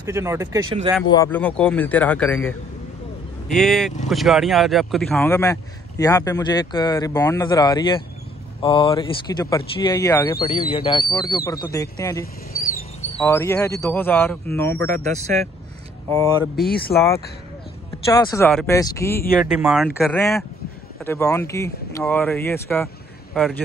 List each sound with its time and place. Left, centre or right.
0.0 s speech: centre
1.0 s speech: centre
16.1 s speech: centre
16.6 s speech: left
18.1 s speech: centre
19.4 s speech: centre